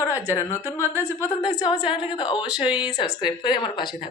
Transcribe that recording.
আর যারা নতুন বন্ধু আছে, প্রথম দেখছো আমার চ্যানেলটাকে, তো অবশ্যই সাবস্ক্রাইব করে আমার পাশে থাকো।